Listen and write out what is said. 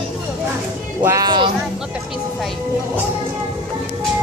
Wow. No te pises ahí.